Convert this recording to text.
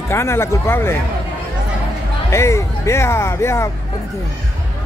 Cana la culpable. Ey, vieja, vieja.